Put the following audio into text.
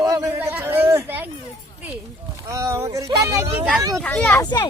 নেমে গেছে। আমাকে ঘুরতে আসে।